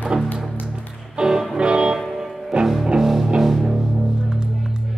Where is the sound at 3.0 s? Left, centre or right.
Centre.